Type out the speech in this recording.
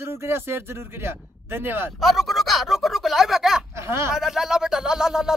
जरूर करिया, शेयर जरूर करिया। धन्यवाद। रुक, रुक, रुक, रुक, लाइव है क्या? हाँ। ला, ला, ला बेटा, ला, ला, ला, ला।